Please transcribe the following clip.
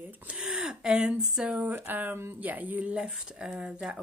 And so, yeah, you left that.